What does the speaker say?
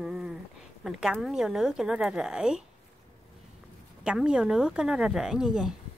Mình cắm vô nước cho nó ra rễ. Cắm vô nước cái nó ra rễ như vậy.